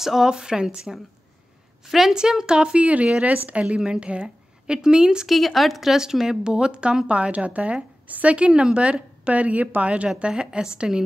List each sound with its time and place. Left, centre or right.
0.0 s a woman's voice: centre
1.9 s a woman's voice: centre
5.3 s a woman's voice: centre